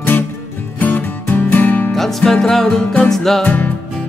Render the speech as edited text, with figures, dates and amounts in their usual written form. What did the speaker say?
Ganz vertraut und ganz nah.